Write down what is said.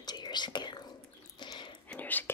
To your skin, and your skin.